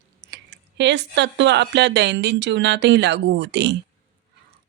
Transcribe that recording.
हेच तत्त्व आपल्या दैनंदिन जीवनातही लागू होते.